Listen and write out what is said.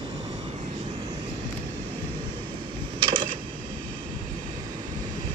(no speech)